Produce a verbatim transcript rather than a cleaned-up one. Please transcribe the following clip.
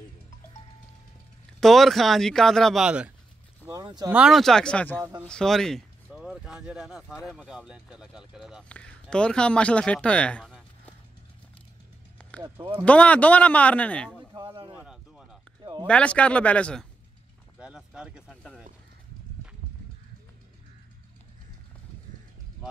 तोर खान जी कादराबाद मानो चक सच सॉरी। तोर खान जेड़ा ना सारे मुकाबले इंशाअल्लाह कल करेदा। तोर खान माशाअल्लाह फिट होया है। दोवां दोवां ना मारने ने। बैलेंस कर लो, बैलेंस बैलेंस करके सेंटर विच।